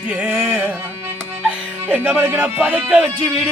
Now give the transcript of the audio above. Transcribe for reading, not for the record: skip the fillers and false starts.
எங்க அம்மாவுக்கு நான் பதக்க வச்சு வீடு.